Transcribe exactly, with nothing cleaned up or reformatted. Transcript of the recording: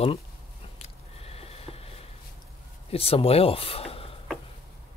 It's some way off.